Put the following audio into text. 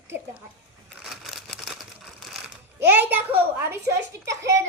খেতে হয়। এই দেখো, আমি সসটিকটা খেয়ে।